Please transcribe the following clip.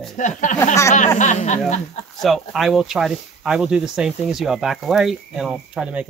Yeah. So I will do the same thing as you. I'll back away and I'll try to make